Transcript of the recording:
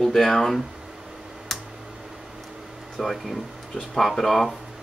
Down so I can just pop it off.